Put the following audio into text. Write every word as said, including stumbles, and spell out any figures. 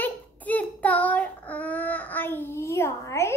Next is uh, a yard.